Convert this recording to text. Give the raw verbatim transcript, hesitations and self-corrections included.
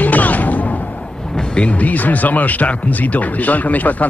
In diesem Sommer starten sie durch. Sie sollen für mich was.